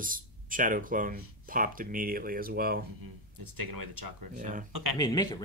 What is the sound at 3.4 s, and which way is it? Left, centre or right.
Speech, right.